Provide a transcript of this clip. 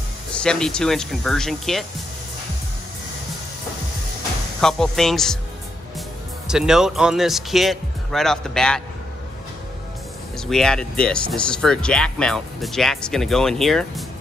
72-inch conversion kit. Couple things to note on this kit right off the bat is we added this. This is for a jack mount. The jack's gonna go in here.